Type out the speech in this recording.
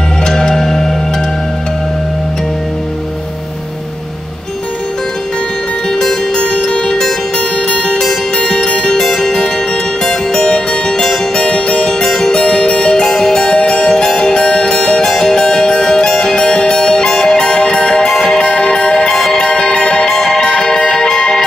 (no speech)